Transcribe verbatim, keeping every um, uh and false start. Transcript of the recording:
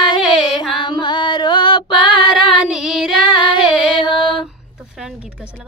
रहे, हमरो परानी रहे हो। तो फ्रेंड, गीत कैसा लगा?